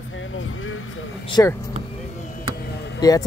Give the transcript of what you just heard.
Sure. Yeah, it's